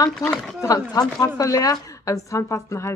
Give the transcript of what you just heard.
Zahnpasta leer, also Zahnpastenhalter.